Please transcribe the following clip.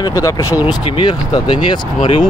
Куда пришел русский мир, это Донецк, Мариуполь.